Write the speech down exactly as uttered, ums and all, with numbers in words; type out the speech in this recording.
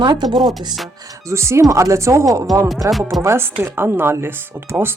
Починайте боротися з усім, а для цього вам треба провести аналіз. От просто.